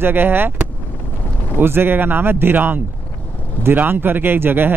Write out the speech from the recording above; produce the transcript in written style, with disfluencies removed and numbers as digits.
जगह है, उस जगह का नाम है दिरांग। दिरांग करके एक जगह है।